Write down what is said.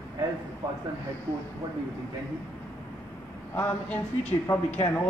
As Pakistan head coach, what do you think? Can he? In future, he probably can.